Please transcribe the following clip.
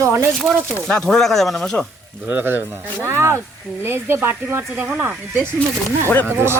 অনেক বড় তো। না, ধরে রাখা যাবে না মেশো। ধরে রাখা যাবে না। না, লেজ দিয়ে বাটি মারছে দেখো না। দেশি মাগুর না। ওরে।